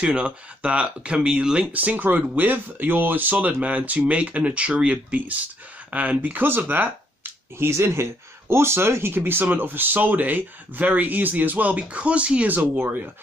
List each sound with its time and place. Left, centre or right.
0.0 s speech: right
1.7 s speech: right
7.5 s speech: right